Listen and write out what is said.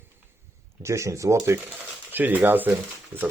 10 zł, czyli razem za